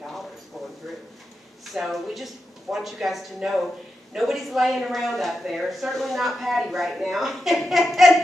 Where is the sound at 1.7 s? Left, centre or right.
Centre.